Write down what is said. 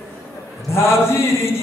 Nta byiringiro.